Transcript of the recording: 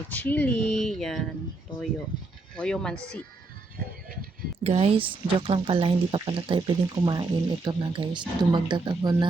Chili, yan, toyo. Toyo mansi. Guys, joke lang pala, hindi pa pala tayo pwedeng kumain. Ito na guys, dumagdag ako na.